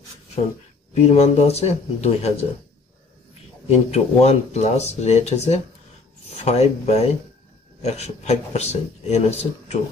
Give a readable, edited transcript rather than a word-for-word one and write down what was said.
সমান পির মান দেওয়া আছে 2000 into 1 plus rate হচ্ছে 5 বাই 100, 5%, এন হচ্ছে 2।